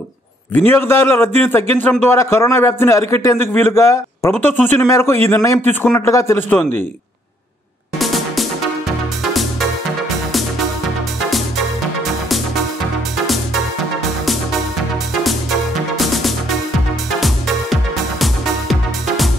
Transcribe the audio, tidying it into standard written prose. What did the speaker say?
వినియోగదారుల రద్దీని తగ్గించడం ద్వారా కరోనా వ్యాప్తిని అరికట్టేందుకు వీలుగా ప్రభుత్వ సూచన మేరకు ఈ నిర్ణయం తీసుకున్నట్లుగా తెలుస్తోంది.